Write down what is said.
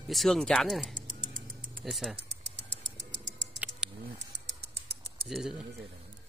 Cái xương chán này này. Đây sao? Giữ giữ.